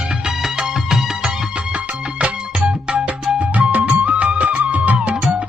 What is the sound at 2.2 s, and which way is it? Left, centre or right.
Music, right.